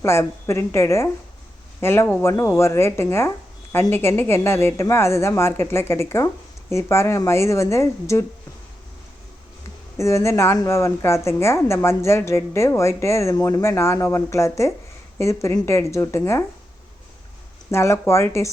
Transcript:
Printed எல்லாம் ஒவ்வொன்றும் ஒவ்வொரு ரேட்டுங்க. அன்றைக்கி அன்றைக்கி என்ன ரேட்டுமோ அதுதான் மார்க்கெட்டில் கிடைக்கும். இது பாருங்கள், இது வந்து ஜூட், இது வந்து நான் ஓவன் கிளாத்துங்க. இந்த மஞ்சள், ரெட்டு, ஒயிட்டு இது மூணுமே நான் ஓவன் கிளாத்து. இது பிரிண்டட் ஜூட்டுங்க. நல்ல குவாலிட்டி.